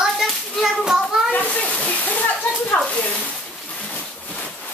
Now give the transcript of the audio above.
Oh, Jackson, you haven't got one? Jackson, come on, Jackson help you.